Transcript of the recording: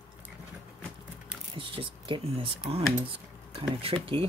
It's just getting this on is kind of tricky.